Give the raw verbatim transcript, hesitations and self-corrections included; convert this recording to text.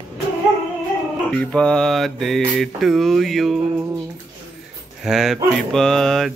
Happy birthday to you, happy birthday.